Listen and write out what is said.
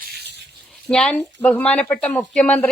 ഞാൻ ബഹുമാനപ്പെട്ട മുഖ്യമന്ത്രി.